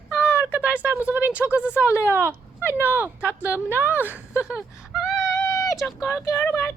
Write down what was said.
Aa, arkadaşlar, Mustafa beni çok hızlı sallıyor. Ay no tatlım no. Ay, çok korkuyorum.